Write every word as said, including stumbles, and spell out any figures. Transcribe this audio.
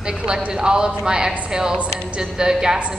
They collected all of my exhales and did the gas.